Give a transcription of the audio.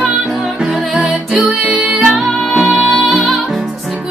We're gonna do it all. So stick